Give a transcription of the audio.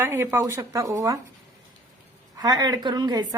हे पाहू शकता, ओवा हा ॲड करून घ्यायचा.